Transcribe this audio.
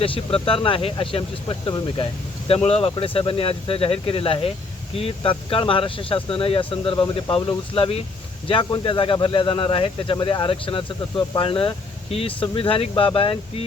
अशी प्रतारणा आहे, अशी आमची स्पष्ट भूमिका आहे. त्यामुळं वाकोडे साहेबांनी आज इथं जाहीर केलेलं आहे की तात्काळ महाराष्ट्र शासनानं या संदर्भामध्ये पावलं उचलावी. ज्या कोणत्या जागा भरल्या जाणार आहेत त्याच्यामध्ये आरक्षणाचं तत्त्व पाळणं ही संविधानिक बाब आहे आणि ती.